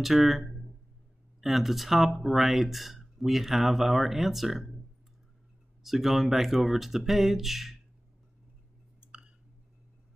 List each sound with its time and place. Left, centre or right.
0.0 s speech: centre
5.8 s speech: centre
9.0 s a sound: centre